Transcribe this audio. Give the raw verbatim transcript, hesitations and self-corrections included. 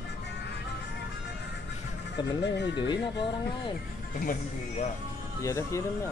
Temen lo yang videoin apa orang lain? Temen gua. Ya udah kirim ya.